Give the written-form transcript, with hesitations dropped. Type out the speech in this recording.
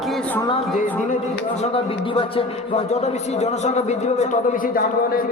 কি শুনলাম যে দিনে দিন জনসংখ্যা বৃদ্ধি পাচ্ছে এবং যত বেশি জনসংখ্যা বৃদ্ধি পাবে তত বেশি যানবাহনের।